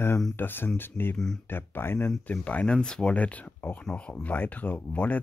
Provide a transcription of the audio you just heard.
Das sind neben dem Binance Wallet auch noch weitere Wallets.